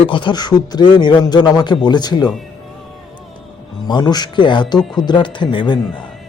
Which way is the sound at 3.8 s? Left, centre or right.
Centre.